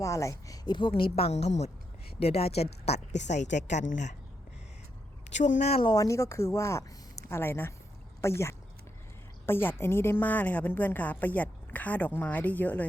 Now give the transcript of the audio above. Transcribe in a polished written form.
ว่าอะไรไอ้พวกนี้บังเขาหมด เดี๋ยวดาจะตัดไปใส่แจกันค่ะ ช่วงหน้าร้อนนี่ก็คือว่าอะไรนะ ประหยัด ประหยัดอันนี้ได้มากเลยค่ะเพื่อนๆค่ะ ประหยัดค่าดอกไม้ได้เยอะเลย